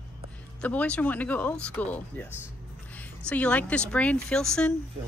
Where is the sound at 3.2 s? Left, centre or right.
Centre.